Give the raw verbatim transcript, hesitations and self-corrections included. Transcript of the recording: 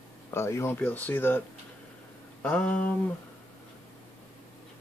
Uh, you won't be able to see that. Um...